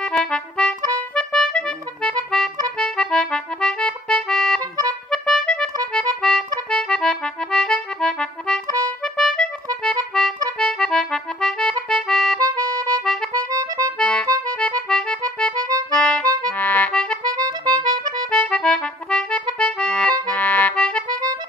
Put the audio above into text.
(no speech)